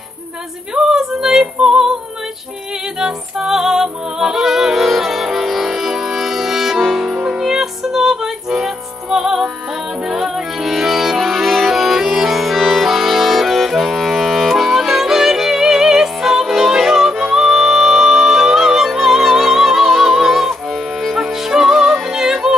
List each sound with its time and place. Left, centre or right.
0.7 s female singing: centre
3.0 s music: centre
7.3 s music: centre
21.2 s music: centre